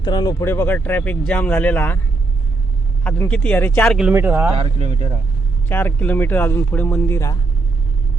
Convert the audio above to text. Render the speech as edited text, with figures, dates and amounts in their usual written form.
मित्रांनो, पुढे बघा, ट्रॅफिक जाम झालेला. अजून किती? अरे, 4 किलोमीटर हा. 4 किलोमीटर हा. 4 किलोमीटर अजून पुढे मंदिर हा.